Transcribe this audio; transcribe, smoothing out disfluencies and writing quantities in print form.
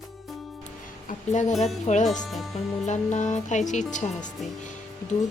आपल्या घरात फळं असतात, पण मुलांना खायची इच्छा असते. दूध.